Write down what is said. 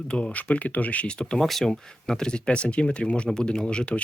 До шпильки теж 6. Тобто максимум на 35 см можна буде наложити.